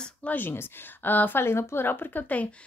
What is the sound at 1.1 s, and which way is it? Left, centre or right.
Speech, left.